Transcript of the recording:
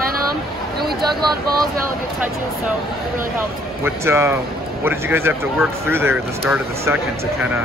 Momentum, and we dug a lot of balls, we had a lot of good touches, so it really helped. What did you guys have to work through there at the start of the second to kind of